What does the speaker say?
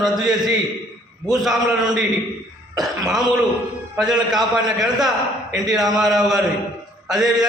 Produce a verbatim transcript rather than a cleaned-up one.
రద్దు చేసి భూస్వాముల నుండి మామూలు ప్రజలను కాపాడిన ఘనత ఎన్టీ రామారావు గారి. అదేవిధంగా.